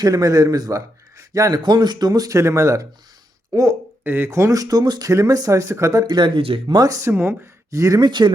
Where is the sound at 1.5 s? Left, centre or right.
Right.